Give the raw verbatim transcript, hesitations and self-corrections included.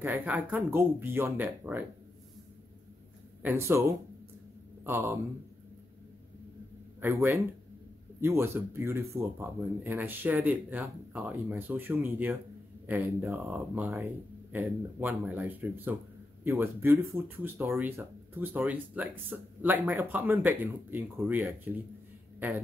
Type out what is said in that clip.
Okay, I, I can't go beyond that, right? And so, um, I went. It was a beautiful apartment, and I shared it yeah, uh, in my social media and uh, my and one of my live streams. So it was beautiful, two stories, uh, two stories like like my apartment back in in Korea actually. And.